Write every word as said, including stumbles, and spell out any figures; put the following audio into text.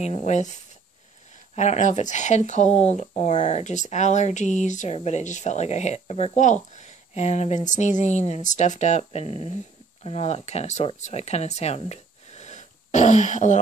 With, I don't know if it's head cold or just allergies, or but it just felt like I hit a brick wall, and I've been sneezing and stuffed up and, and all that kind of sort, so I kind of sound a little.